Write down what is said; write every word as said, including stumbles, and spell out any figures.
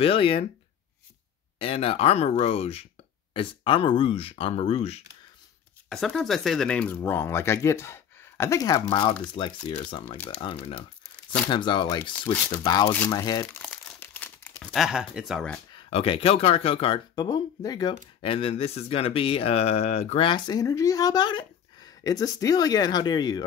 Billion and uh, Armarouge. It's Armarouge. Armarouge. Sometimes I say the names wrong. Like I get, I think I have mild dyslexia or something like that. I don't even know. Sometimes I'll like switch the vowels in my head. Ah, it's all right. Okay, code card, code card. Ba-boom, there you go. And then this is gonna be uh, Grass Energy. How about it? It's a steal again. How dare you?